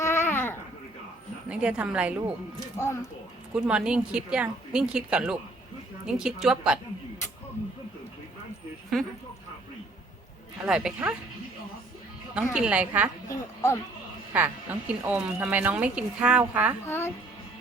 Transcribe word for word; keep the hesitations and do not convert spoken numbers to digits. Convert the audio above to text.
น้องเดียทำอะไรลูก อม Good morning คิดยัง นิ่งคิดก่อนลูก นิ่งคิดจวบก่อนหึอร่อยไปคะ น้องกินอะไรคะ กินอม ค่ะ น้องกินอม ทำไมน้องไม่กินข้าวคะ เพราะ